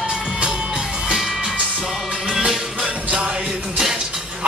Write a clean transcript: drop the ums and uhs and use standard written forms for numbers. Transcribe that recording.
Some live and die in debt.